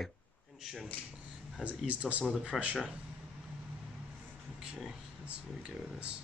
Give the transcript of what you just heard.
Tension has eased off some of the pressure. Okay, let's see where we go with this.